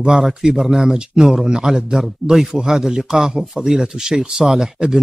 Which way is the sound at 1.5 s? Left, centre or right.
Centre.